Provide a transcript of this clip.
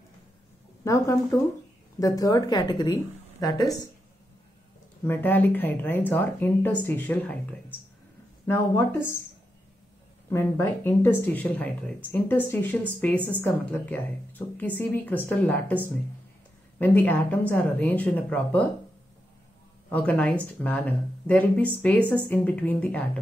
Now come to the third category, that is metallic hydrides or interstitial hydrides. Now what is meant by interstitial hydrides? Interstitial spaces का मतलब क्या है? So किसी भी crystal lattice में when the atoms are arranged in a proper organized manner, there will be spaces in between the atoms.